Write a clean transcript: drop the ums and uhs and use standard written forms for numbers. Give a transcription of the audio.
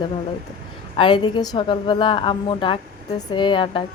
ভালো হতো। আর এদিকে সকালবেলা আম্মু ডাকতেছে আর।